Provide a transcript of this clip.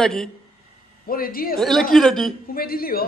কি? মই ৰেডি আছো। এলে কি ৰেডি? সোমাই দিলি।